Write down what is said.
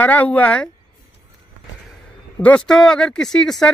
भरा हुआ है। दोस्तों अगर किसी के सर।